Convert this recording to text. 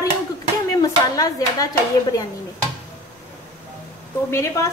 रही हूँ क्योंकि हमें मसाला ज़्यादा चाहिए बिरयानी में। तो मेरे पास।